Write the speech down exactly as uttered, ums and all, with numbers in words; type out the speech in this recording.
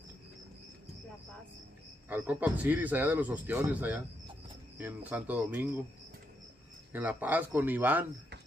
La Paz. Al compa Osiris allá de los Ostiones, allá en Santo Domingo. En La Paz con Iván.